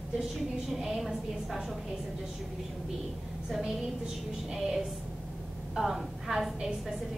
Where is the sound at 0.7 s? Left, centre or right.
Centre.